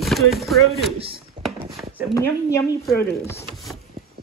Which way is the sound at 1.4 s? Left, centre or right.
Centre.